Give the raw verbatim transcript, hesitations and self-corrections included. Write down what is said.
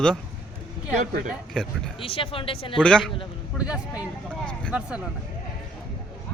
ಅದು? K R ಪೇಟೆ. Isha foundation. ಹುಡುಗ? ಹುಡುಗ ಸ್ಪೈನ್, ಬರ್ಸಲೋನ.